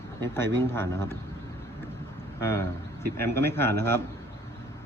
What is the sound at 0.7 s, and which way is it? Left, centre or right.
Speech, centre.